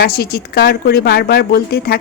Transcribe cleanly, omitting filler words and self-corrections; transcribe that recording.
দাসী চিৎকার করে বারবার বলতে থাকে।